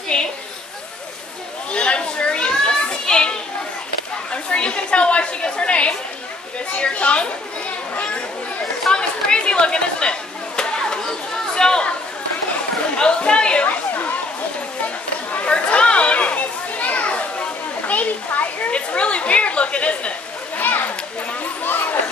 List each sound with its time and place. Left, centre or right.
0.1 s a woman's voice: left
1.7 s a sound: left
2.5 s children playing: left
4.3 s a woman's voice: left
8.9 s chatter: left
11.5 s speech: centre
13.0 s speech: left
13.7 s chatter: left
15.4 s children playing: left
17.8 s a child's voice: left
20.5 s children playing: left
21.6 s a sound: left